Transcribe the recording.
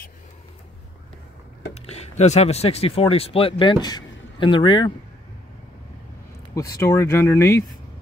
It does have a 60-40 split bench in the rear with storage underneath.